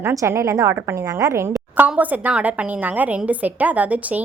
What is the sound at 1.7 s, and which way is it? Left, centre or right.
A woman's voice, right.